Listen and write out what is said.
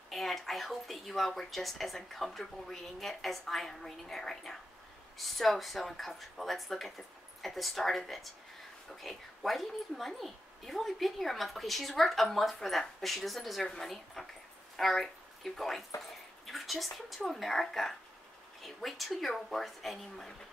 And I hope that you all were just as uncomfortable reading it as I am reading it right now. So, so uncomfortable. Let's look at the start of it. Okay, why do you need money? You've only been here a month. Okay, she's worked a month for them, but she doesn't deserve money. Okay, all right, keep going. You've just come to America. Okay, wait till you're worth any money.